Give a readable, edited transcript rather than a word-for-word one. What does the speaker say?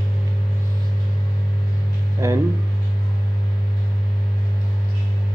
N.